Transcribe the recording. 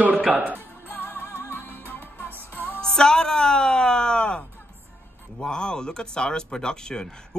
Shortcut. Sarah! Wow, look at Sarah's production.